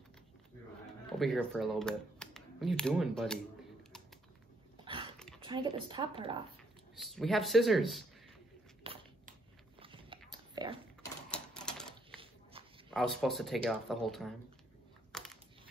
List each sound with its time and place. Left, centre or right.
1.0 s speech: centre
5.4 s a sound: centre
5.9 s speech: centre
7.0 s speech: centre
8.8 s a sound: centre
11.2 s typewriter: centre
12.9 s speech: centre
15.1 s crushing: centre